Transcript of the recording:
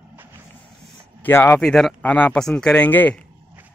क्या आप इधर आना पसंद करेंगे?